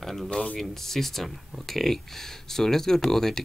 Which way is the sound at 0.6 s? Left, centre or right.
Centre.